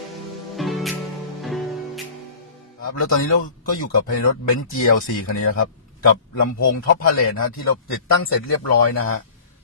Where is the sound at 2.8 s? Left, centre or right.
Left.